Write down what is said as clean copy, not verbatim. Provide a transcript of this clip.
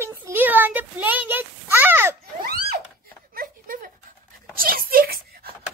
Live on the plane, get up! Cheese sticks!